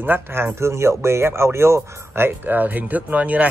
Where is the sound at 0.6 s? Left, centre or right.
Right.